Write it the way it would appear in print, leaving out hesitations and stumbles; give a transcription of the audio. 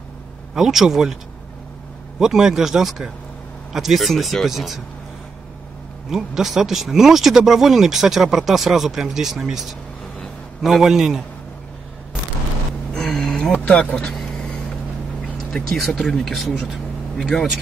А лучше уволить. Вот моя гражданская ответственность и позиция. Ну, достаточно. Ну, можете добровольно написать рапорта сразу прямо здесь на месте. На увольнение. Вот так вот. Такие сотрудники служат. И галочки.